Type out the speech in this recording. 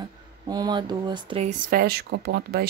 Uma, duas, três, fecho com ponto baixíssimo.